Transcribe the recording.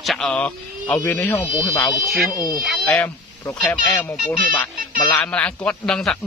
ចាក់ឲ្យវានេះបងប្អូនបាទខ្ពស់អូអែមប្រខែមអែមបងប្អូនបាទម្លាយម្លាយគាត់ដឹងថា។